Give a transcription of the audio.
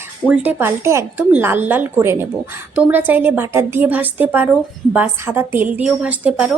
উল্টে পাল্টে একদম লাল লাল করে নেব। তোমরা চাইলে বাটার দিয়ে ভাজতে পারো বা সাদা তেল দিয়েও ভাজতে পারো।